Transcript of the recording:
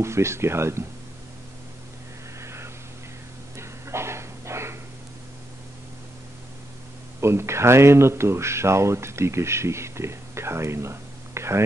Festgehalten. Und keiner durchschaut die Geschichte. Keiner.